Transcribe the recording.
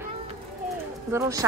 Little